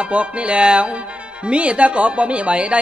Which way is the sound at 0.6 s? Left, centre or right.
Right.